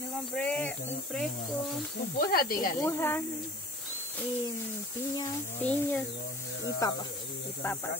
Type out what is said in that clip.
Yo compré un fresco, Pupusa, dígale. Pupusa, y piña y papas. Y papas.